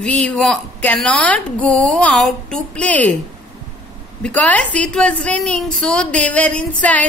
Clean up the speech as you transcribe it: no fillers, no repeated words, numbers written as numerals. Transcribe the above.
We cannot go out to play because it was raining, so they were inside.